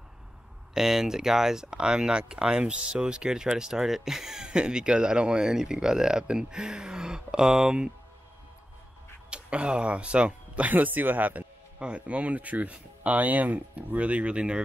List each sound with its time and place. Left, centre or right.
0.7 s speech: centre
9.3 s speech: right
11.8 s speech: right